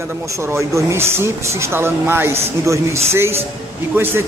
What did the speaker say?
A Mossoró em 2005, se instalando mais em 2006 e coincidentemente.